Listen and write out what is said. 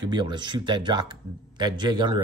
You'll be able to shoot that jig under.